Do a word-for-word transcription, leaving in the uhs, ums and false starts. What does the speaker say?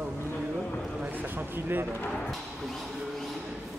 Au milieu. Ouais, sachant qu'il est.